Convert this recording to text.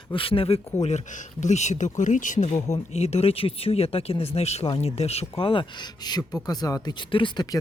Вишневий колір, ближче до коричневого. І, до речі, цю я так і не знайшла, ніде шукала, щоб показати. 450.